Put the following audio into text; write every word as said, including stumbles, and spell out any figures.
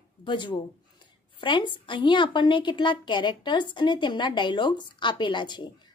ભજવો. Friends, અહીં આપણને કેટલાક કેરેક્ટર્સ અને તેમના ડાયલોગ્સ આપેલા છે.